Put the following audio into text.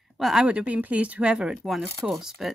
Well, I would have been pleased whoever had won, of course, but